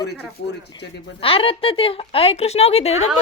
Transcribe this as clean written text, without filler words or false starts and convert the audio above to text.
पोरीची चड्डी बदल. अरे तर ते अय कृष्णा घेते.